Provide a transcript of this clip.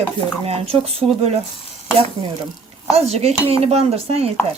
Yapıyorum yani. Çok sulu böyle yapmıyorum. Azıcık ekmeğini bandırsan yeter.